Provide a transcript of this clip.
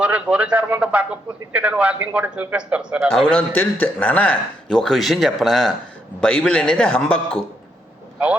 గొర్రె చర్మంతో బట్టలు కుట్టించాడని వాక్యం కూడా చూపిస్తారు సార్. అవునవును తెలుసు నానా. ఒక విషయం చెప్పనా, బైబిల్ అనేది హంబక్కు. అవును.